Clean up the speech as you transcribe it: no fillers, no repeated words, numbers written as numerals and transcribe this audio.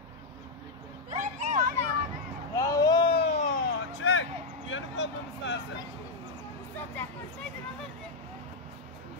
Bravo! Çek! Uyanık olmamız lazım. Usta sen koşsaydın alırdın.